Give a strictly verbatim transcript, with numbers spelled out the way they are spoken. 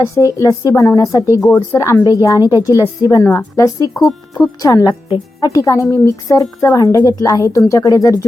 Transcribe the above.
असे लस्सी बनवण्यासाठी गोडसर आंबे घ्या आणि त्याची लस्सी बनवा. लस्सी खूप खूप छान लागते. या ठिकाणी मी मिक्सरचं भांडं घेतलं आहे. तुमच्याकडे जर.